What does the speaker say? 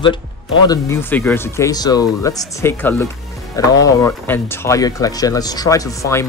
All the new figures, okay? So let's take a look at all our entire collection. Let's try to find